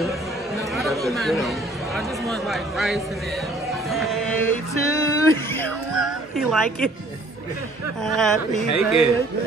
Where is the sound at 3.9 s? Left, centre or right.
Centre.